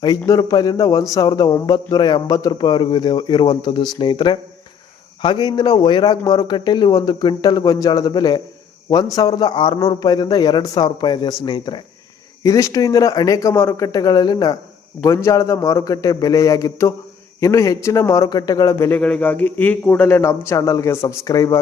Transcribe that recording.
500 ರೂಪಾಯಿದಿಂದ 1980 ರೂಪಾಯಿವರೆಗೂ ಇದೆ ಇರುವಂಥದ್ದು ಸ್ನೇಹಿತರೆ. ಹಾಗೆ ಇಂದಿನ ವೈರಾಗ್ ಮಾರುಕಟ್ಟೆಯಲ್ಲಿ ಒಂದು ಕ್ವಿಂಟಲ್ ಗೊಂಜಾಳದ ಬೆಲೆ 1600 ರೂಪಾಯಿದಿಂದ 2000 ರೂಪಾಯಿ ಇದೆ ಸ್ನೇಹಿತರೆ. ಇದಿಷ್ಟು ಇಂದಿನ ಅನೇಕ ಮಾರುಕಟ್ಟೆಗಳಲ್ಲಿನ ಗೊಂಜಾಳದ ಮಾರುಕಟ್ಟೆ ಬೆಲೆಯಾಗಿತ್ತು. ಇನ್ನು ಹೆಚ್ಚಿನ ಮಾರುಕಟ್ಟೆಗಳ ಬೆಲೆಗಳಿಗಾಗಿ ಈ ಕೂಡಲೇ ನಮ್ಮ ಚಾನಲ್ಗೆ ಸಬ್ಸ್ಕ್ರೈಬ್.